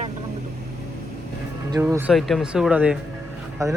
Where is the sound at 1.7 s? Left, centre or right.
Centre.